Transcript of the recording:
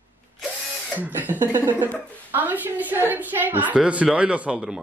Ama şimdi şöyle bir şey var. Ustaya silahıyla saldırma.